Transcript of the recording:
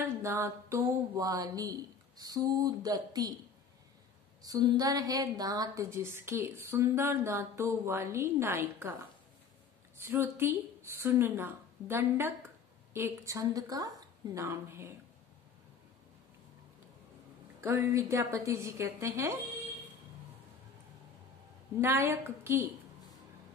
दांतों वाली सुदती, सुंदर है दांत जिसके, सुंदर दांतों वाली नायिका। श्रुति सुनना। दंडक एक छंद का नाम है। कवि विद्यापति जी कहते हैं नायक की।